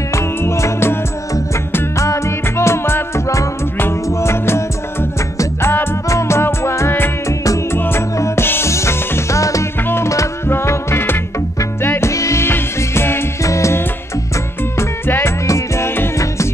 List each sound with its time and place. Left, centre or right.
0.1 s music: left
2.0 s music: left
12.1 s music: left
12.4 s music: left
13.4 s music: left
14.8 s music: left
15.4 s music: left